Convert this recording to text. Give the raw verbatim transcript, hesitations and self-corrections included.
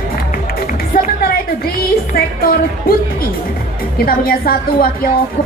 Sementara itu di sektor putri, kita punya satu wakil.